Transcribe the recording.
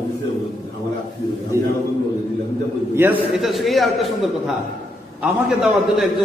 আমার আত্মীয়, আমি আলাদা দিলাম। ইয়েস, এটা এই আরেকটা সুন্দর কথা। আমাকে দাওয়াত দিল একজন।